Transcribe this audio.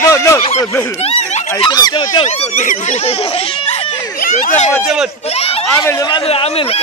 No, no, no, no. Ayo cepet, cepet, cepet, cepet. Cepet, cepet. Ambil, ambil, ambil.